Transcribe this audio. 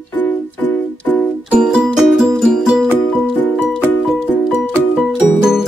(no speech)